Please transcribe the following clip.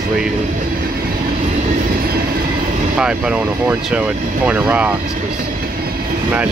Leading. Probably put on a horn show at Point of Rocks, because imagine.